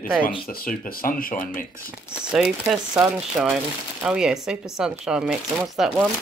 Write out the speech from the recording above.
This one's the Super Sunshine Mix. Super Sunshine. Oh yeah, Super Sunshine Mix. And what's that one?